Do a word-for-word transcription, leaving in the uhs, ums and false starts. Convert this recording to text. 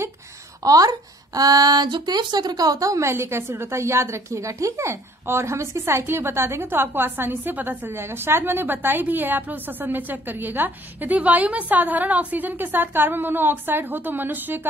और जो क्रेब्स चक्र का होता है वो मैलिक एसिड होता है, याद रखिएगा, ठीक है। और हम इसकी साइकिल बता देंगे तो आपको आसानी से पता चल जाएगा, शायद मैंने बताई भी है, आप लोग सत्संग में चेक करिएगा। यदि वायु में साधारण ऑक्सीजन के साथ कार्बन मोनोऑक्साइड हो तो मनुष्य का।